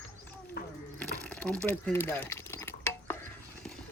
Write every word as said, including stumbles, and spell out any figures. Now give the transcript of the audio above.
Complete થઈ જાય દાળ.